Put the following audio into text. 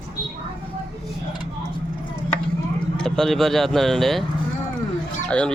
తెప్పలు repair చేస్తున్నాడండి. అదే.